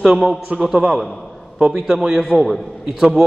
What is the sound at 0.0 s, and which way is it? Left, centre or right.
A man's voice, centre.